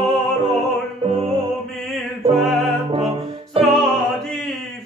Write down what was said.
L'umil petto.